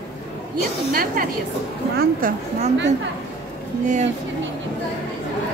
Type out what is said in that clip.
Нету, мантар есть. Манта, манта. Нет.